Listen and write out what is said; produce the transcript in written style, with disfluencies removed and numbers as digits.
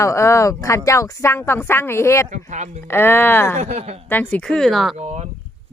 เออคันเจ้าสั่งต้องสั่งให้เฮ็ด คำถามหนึ่ง เออจังสิคือเนาะ ก่อน